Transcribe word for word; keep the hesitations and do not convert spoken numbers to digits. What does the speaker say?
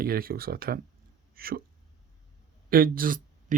Gerek yok zaten. Şu adjust.